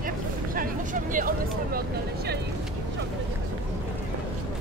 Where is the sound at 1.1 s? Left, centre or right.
Right.